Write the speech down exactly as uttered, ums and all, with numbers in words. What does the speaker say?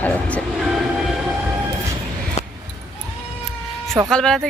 যাচ্ছে। সকালবেলা থেকে।